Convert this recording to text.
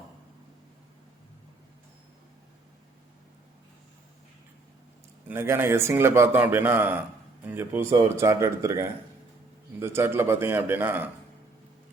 இன்றைக்கான கெஸ்ஸிங்கில் பார்த்தோம் அப்படின்னா இங்கே புதுசாக ஒரு சார்ட் எடுத்திருக்கேன். இந்த சார்ட்டில் பார்த்தீங்க அப்படின்னா